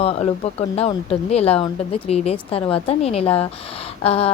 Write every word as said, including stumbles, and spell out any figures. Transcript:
ఒలపకుండా ఉంటుంది. ఇలా ఉంటుంది. త్రీ డేస్ తర్వాత నేను ఇలా.